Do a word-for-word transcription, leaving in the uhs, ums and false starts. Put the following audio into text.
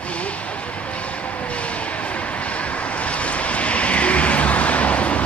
(no speech)